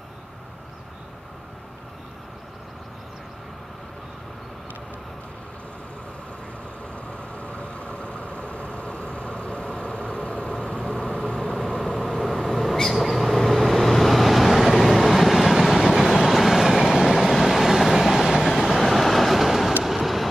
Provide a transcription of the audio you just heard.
(no speech)